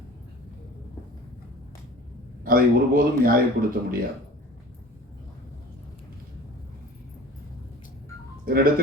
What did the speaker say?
அதை ஒருபோதும் நியாயப்படுத்த முடியாது. என்னிடத்தில்.